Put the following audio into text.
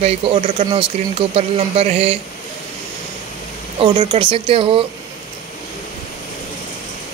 भाई को ऑर्डर करना हो, स्क्रीन के ऊपर नंबर है, ऑर्डर कर सकते हो।